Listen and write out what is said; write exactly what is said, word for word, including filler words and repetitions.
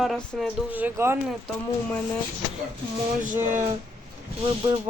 Зараз не дуже гарне, тому мене може вибивати.